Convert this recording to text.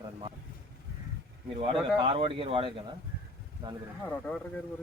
మీరు వాడారు, forward gear వాడారు కదా, దాని గురించి. Rotavator gear.